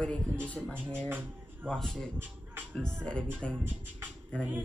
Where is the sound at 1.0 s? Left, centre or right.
Right.